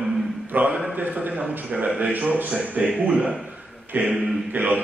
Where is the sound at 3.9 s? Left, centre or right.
Right.